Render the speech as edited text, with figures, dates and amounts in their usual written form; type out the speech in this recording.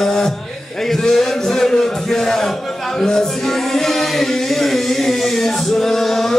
Δεν θέλω πια να ζήσω.